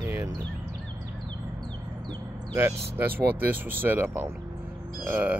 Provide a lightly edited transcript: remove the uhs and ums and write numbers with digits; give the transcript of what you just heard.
And that's what this was set up on.